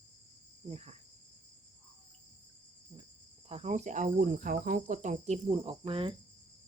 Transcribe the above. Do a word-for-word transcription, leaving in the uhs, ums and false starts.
เนี่ยค่ะ ถ้าเขาจะเอาวุ้นเขาเขาก็ต้องเก็บวุ้นออกมา